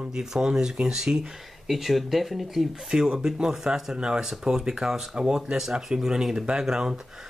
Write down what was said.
From the phone, as you can see, it should definitely feel a bit more faster now, I suppose, because a lot less apps will be running in the background.